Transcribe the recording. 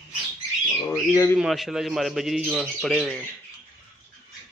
और इधर भी माशाल्लाह जी हमारे बजरी जो है पड़े हुए हैं।